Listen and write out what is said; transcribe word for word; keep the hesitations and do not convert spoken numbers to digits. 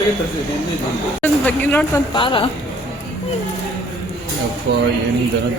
ಬಗ್ಗೆ ನೋಡ್ತಾನೆ ಪಾರ. ಅಪ್ಪ, ಏನು ದನ.